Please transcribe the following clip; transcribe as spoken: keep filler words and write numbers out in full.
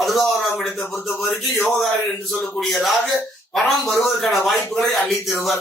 பதினோராம் இடத்தை பொறுத்த வரைக்கும் யோககாரகன் என்று சொல்லக்கூடிய ராகு பணம் வருவதற்கான வாய்ப்புகளை அள்ளி தருவார்.